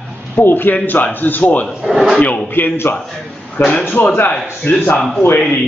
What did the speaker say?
不偏转是错的，有偏转，可能错在磁场不为零。